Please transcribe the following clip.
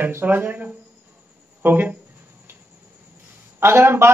Answer आ जाएगा, हो गया। अगर हम बात